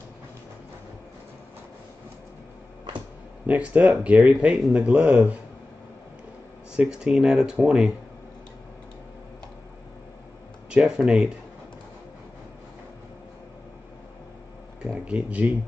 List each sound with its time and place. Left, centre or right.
3.4 s speech: centre
6.7 s speech: centre
10.7 s speech: centre
14.8 s a sound: centre